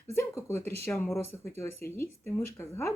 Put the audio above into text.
Взимку, коли тріщав мороз і хотілося їсти, мишка згадувала.